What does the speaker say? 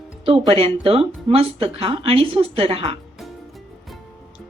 तोपर्यंत मस्त खा आणि स्वस्थ रहा.